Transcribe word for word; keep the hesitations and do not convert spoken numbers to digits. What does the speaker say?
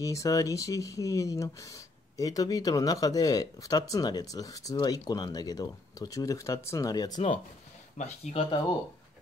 去りし日のはちビートの中でふたつになるやつ、普通はいっこなんだけど、途中でふたつになるやつの、まあ、弾き方を。